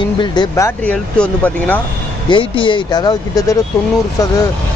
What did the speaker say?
Inbuilt. Battery health வந்து பார்த்தீங்கன்னா 88, அதாவது கிட்டத்தட்ட 90%